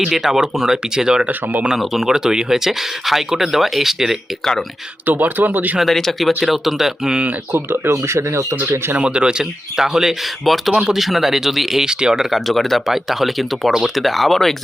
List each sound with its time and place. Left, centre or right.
0.0 s speech: centre
1.7 s speech: centre
5.0 s speech: right
5.8 s speech: centre
7.5 s speech: right
9.0 s speech: right
9.7 s speech: centre
10.7 s speech: right
10.9 s speech: centre
11.9 s speech: centre
12.2 s speech: centre
12.8 s speech: centre